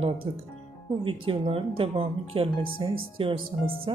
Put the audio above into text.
Bu videoların devamı gelmesini istiyorsanız.